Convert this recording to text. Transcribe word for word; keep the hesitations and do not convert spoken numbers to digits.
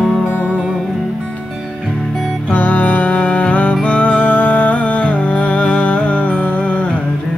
আমার।